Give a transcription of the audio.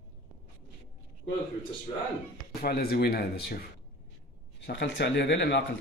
شكون الحبيب تشبعان؟ شوف على زوين هذا، شوف. عقلت عليه هذا ولا ما عقلت؟